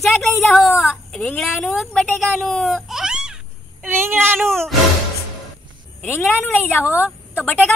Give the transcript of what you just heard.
શાક લઈ જાઓ? રીંગણાનું કે બટેકાનું? રીંગણાનું. રીંગણાનું લઈ જાઓ તો બટેકા.